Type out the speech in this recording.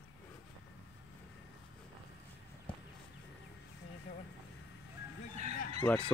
Watson.